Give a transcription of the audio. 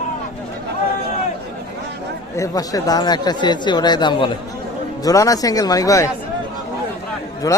এ পাশে দাম একটা চেয়েছি, ওটাই দাম বলে। জোড়া না সিঙ্গেল মানিক ভাই? জোড়া।